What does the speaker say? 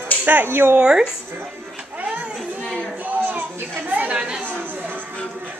Is that yours? You can sit on it.